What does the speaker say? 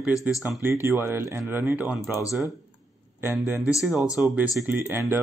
Paste this complete URL and run it on browser. And then this is also basically end up.